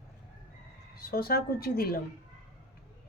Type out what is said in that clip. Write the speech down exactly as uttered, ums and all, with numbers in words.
শসা কুচি দিলাম।